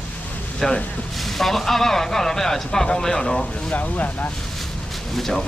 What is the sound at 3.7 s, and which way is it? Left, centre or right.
Speech, left.